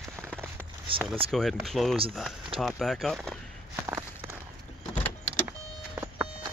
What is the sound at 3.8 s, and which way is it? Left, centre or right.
Walk, centre.